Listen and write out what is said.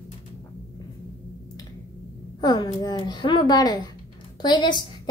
Oh my god, I'm about to play this.